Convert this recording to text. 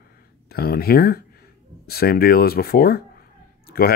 Down here, same deal as before. Go ahead.